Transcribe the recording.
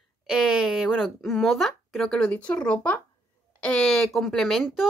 Bueno, moda, creo que lo he dicho, ropa, complemento.